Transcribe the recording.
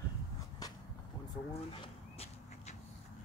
1 for 1.